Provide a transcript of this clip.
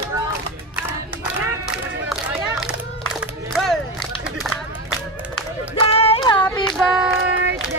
Happy birthday!